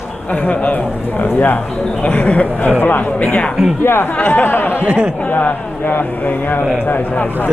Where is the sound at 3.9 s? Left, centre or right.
Left.